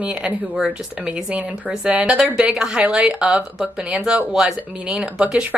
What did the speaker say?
Me and who were just amazing in person. Another big highlight of Book Bonanza was meeting bookish